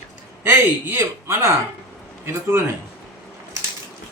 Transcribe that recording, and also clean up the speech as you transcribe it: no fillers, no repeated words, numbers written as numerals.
এই ইয়ে মানা, এটা তুলে নে।